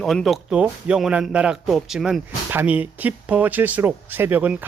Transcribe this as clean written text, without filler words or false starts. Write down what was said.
언덕도 영원한 나락도 없지만 밤이 깊어질수록 새벽은